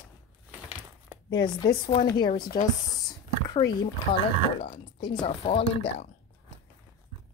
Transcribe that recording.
There's this one here. It's just cream color. Hold on. Things are falling down.